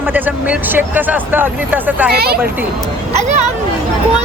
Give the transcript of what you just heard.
मध्ये मिल्क शेक कसं असतं, अगदी तसंच आहे बबल टी. असं.